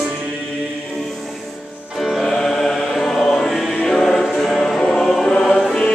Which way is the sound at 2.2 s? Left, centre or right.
Centre.